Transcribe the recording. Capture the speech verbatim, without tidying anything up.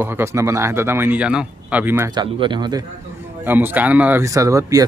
कसना बनाया है दादा, मैं नहीं जाना, अभी मैं चालू करे हूँ दे। मुस्कान में अभी शरबत पिया।